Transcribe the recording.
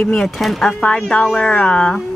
Give me a $5.